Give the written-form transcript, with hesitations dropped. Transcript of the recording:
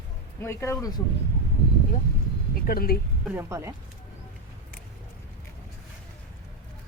ఇంకో ఇక్కడ కూడా ఉంది చూడు, ఇగో ఇక్కడ ఉంది. ఇక్కడ తెంపాలి.